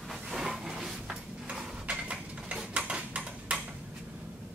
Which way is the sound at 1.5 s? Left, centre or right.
Right.